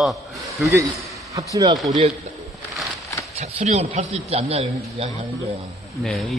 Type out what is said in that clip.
두 개 합치면갖고 우리의 수리용으로 팔 수 있지 않냐 이야기하는 거야. 네.